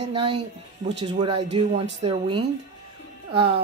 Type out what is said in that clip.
At night, which is what I do once they're weaned.